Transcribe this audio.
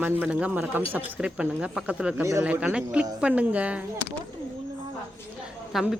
Comment பண்ணுங்கள், மறக்காமல் subscribe பண்ணுங்கள், பக்கத்தில் இருக்க பெல் ஐக்கானை கிளிக் பண்ணுங்கள். தம்பி.